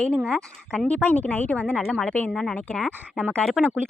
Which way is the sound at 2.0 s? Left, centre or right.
Left.